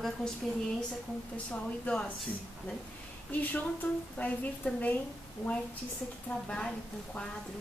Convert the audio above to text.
Com experiência com o pessoal idoso, né? E junto vai vir também um artista que trabalha com quadro.